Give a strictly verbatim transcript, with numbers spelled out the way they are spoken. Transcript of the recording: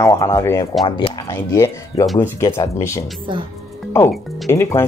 Wɔ ha na ahwɛ yɛn kɔn adeɛ, my dear, you are going to get admission. Sir. Oh, any kwan.